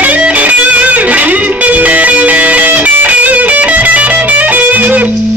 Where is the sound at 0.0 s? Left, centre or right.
Right.